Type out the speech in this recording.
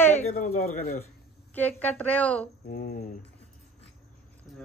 कितना जोर करे? केक कट रहे हो।